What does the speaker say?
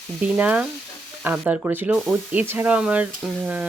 Dinner আবদার করেছিল। ও এছাড়াও আমার।